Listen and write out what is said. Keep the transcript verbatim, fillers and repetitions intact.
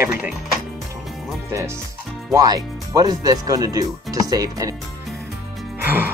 Everything. I don't want this. Why? What is this gonna do to save any?